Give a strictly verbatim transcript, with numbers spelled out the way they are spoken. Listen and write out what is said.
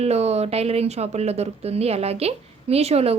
Tailoring షాపుల్లో దొరుకుతుంది, అలాగే మీషోలో.